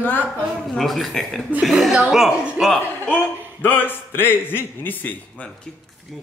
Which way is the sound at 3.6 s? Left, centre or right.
Left.